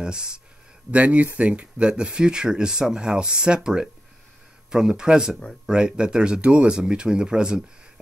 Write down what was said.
Then you think that the future is somehow separate from the present, right? That there's a dualism between the present